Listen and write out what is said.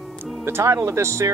The title of this series.